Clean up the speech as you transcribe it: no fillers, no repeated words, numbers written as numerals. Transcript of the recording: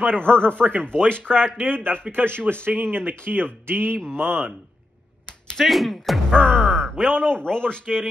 Might have heard her freaking voice crack, dude. That's because she was singing in the key of D-Mun. Satan confirmed! We all know roller skating